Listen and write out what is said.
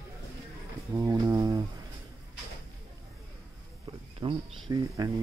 Mona. But don't see any.